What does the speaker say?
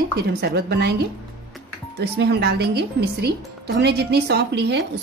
फिर हम शरबत बनाएंगे। तो इसमें हम डाल देंगे मिश्री। तो हमने जितनी सौंफ ली है।